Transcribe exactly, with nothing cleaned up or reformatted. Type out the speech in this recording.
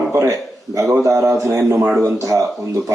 ಪರಂಪರೆ ಭಗವದ್ ಆರಾಧನೆಯನ್ನು ಮಾಡುವಂತಹ ಒಂದು.